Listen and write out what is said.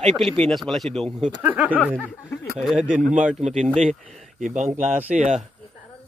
Ay, Pilipinas pala si Dong. Ay, Denmark, matindi. Ibang klase ah.